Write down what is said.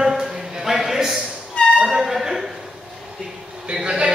My place. What is the title? Ticket.